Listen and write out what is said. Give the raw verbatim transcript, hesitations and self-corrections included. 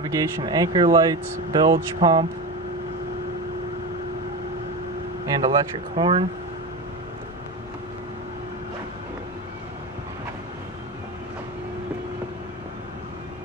Navigation anchor lights, bilge pump, and electric horn.